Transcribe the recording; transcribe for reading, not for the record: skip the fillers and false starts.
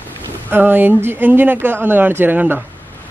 എഞ്ചിനൊക്കെ ഒന്ന് കാണിച്ചു തരാം, കണ്ടോ.